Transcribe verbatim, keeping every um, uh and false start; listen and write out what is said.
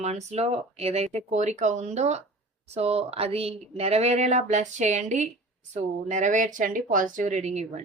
మనసులో ఏదైతే కోరిక ఉందో, సో అది నెరవేరేలా బ్లెస్ చేయండి. సో నెరవేర్చండి, పాజిటివ్ రీడింగ్ ఇవ్వండి.